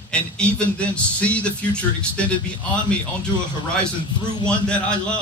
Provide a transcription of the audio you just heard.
And even then see the future extended beyond me onto a horizon through one that I love.